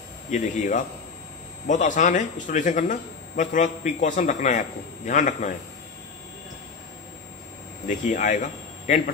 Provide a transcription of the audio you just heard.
ये देखिएगा आप, बहुत आसान है इंस्टॉलेशन करना, बस थोड़ा प्रिकॉशन रखना है आपको, ध्यान रखना है। देखिए आएगा 10।